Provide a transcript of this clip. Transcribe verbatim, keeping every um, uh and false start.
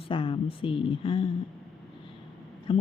สาม สี่ ห้า